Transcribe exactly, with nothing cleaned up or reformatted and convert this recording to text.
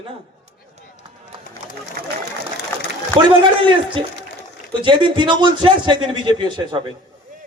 না, পরিবার গাড়ি নিয়ে এসছে। তো যেদিন তৃণমূল শেষ, সেদিন বিজেপিও শেষ হবে।